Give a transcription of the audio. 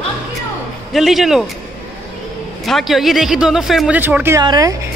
जल्दी चलो, भाग क्यों। ये देखिए दोनों फिर मुझे छोड़ के जा रहे हैं।